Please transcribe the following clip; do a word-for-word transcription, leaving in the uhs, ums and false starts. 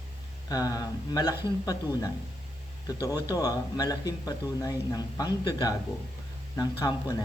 Uh, malaking patunay, totoo to ah, malaking patunay ng panggagago ng kampo na.